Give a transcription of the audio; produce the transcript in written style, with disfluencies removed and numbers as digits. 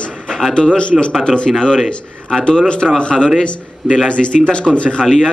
A todos los patrocinadores, a todos los trabajadores de las distintas concejalías.